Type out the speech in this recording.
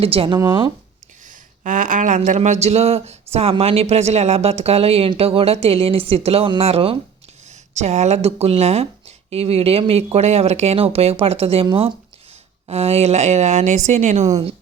జనము. వాళ్ళందరి మధ్యలో సామాన్య ప్రజలు ఎలా బతకాలో ఏంటో కూడా తెలియని స్థితిలో ఉన్నారు. చాలా దుక్కుల్నా. ఈ వీడియో మీకు కూడా ఎవరికైనా ఉపయోగపడుతుందేమో ఇలా ఇలా అనేసి నేను.